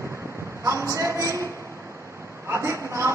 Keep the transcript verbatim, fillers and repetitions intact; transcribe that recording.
हमसे भी अधिक नाम।